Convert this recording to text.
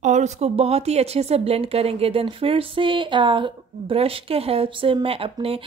और उसको बहुत ही अच्छे से ब्लेंड करेंगे। Then फिर से ब्रश के हेल्प से मैं अपने